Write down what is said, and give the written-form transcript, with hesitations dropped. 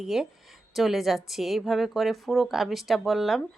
চলে যাচ্ছি। এইভাবে করে পুরো কামিজটা বললাম।